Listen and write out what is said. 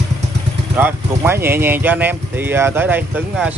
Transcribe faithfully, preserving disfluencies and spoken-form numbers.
Rồi, cục máy nhẹ nhàng cho anh em. Thì tới đây Tuấn.